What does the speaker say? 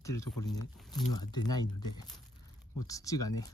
てるところには出ないので、もう土がね、